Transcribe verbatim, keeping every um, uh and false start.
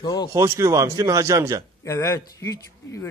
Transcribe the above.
Çok. Hoşgörü varmış değil mi Hacı amca? Evet, hiç.